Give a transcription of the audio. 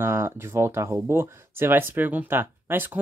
De volta a robô, você vai se perguntar, mas como